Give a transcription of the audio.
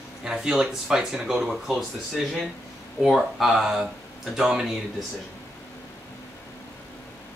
And I feel like this fight's going to go to a close decision or a dominated decision.